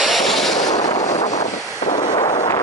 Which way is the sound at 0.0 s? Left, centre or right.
Centre.